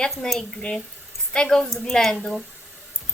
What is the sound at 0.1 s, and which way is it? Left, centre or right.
Speech, centre.